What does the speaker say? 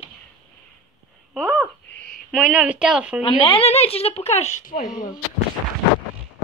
O, moj novi telefon. A mene nećeš da pokažeš tvoj vlog.